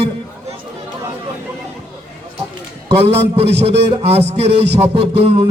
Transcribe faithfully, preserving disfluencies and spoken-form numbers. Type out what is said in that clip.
কল্যাণ পরিষদের আজকের এই শপথ গ্রহণ।